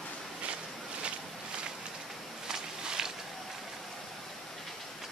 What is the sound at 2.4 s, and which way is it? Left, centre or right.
Walk, centre.